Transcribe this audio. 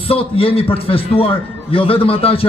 Sot jemi për të festuar jo vetëm ata që.